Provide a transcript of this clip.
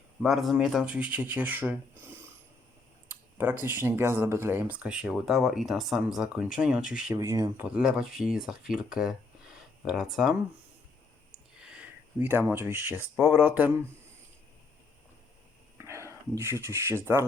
Bardzo mnie to oczywiście cieszy. Praktycznie gwiazda betlejemska się udała i na samym zakończeniu oczywiście będziemy podlewać, czyli za chwilkę wracam. Witam oczywiście z powrotem. Dziś oczywiście.